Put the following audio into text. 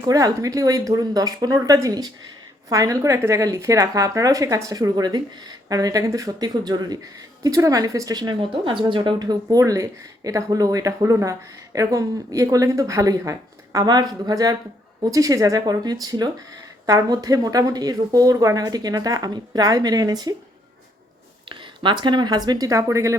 করে আলটিমেটলি ওই ধরুন 10-15টা জিনিস ফাইনাল করে একটা জায়গায় লিখে রাখা। আপনারাও সেই কাজটা শুরু করে দিন, কারণ এটা কিন্তু সত্যি খুব জরুরি। কিছুটা ম্যানিফেস্টেশনের মতো মাঝে মাঝে ওটা উঠে পড়লে এটা হলো এটা হলো না, এরকম ইয়ে করলে কিন্তু ভালোই হয়। আমার 2025-এ যা যা করণীয় ছিল তার মধ্যে মোটামুটি রূপোর গয়নাগাটি কেনাটা আমি প্রায় মেরে এনেছি। মাঝখানে আমার হাজব্যান্ডটি না পড়ে গেলে।